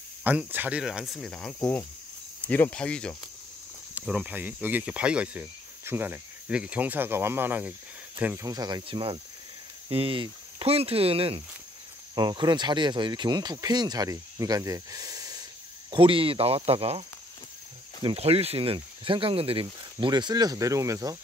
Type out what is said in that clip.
자리를 안 씁니다. 앉고 이런 바위죠. 이런 바위, 여기 이렇게 바위가 있어요. 중간에 이렇게 경사가 완만하게 된 경사가 있지만, 이 포인트는 그런 자리에서 이렇게 움푹 패인 자리, 그러니까 이제 골이 나왔다가 좀 걸릴 수 있는 생강근들이 물에 쓸려서 내려오면서.